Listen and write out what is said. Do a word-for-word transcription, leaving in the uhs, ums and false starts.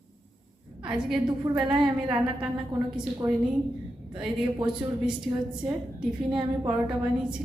আজকে দুপুরবেলায় আমি রান্না টান্না কোনো কিছু করিনি, তো এদিকে প্রচুর বৃষ্টি হচ্ছে। টিফিনে আমি পরোটা বানিয়েছি।